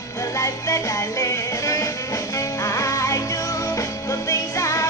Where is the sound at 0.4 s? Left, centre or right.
Left.